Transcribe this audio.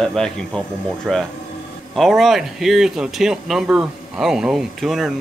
That vacuum pump one more try. All right, here is attempt number, I don't know, 200.